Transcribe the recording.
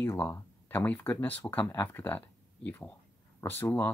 Law, tell me if goodness will come after that evil. Rasulullah.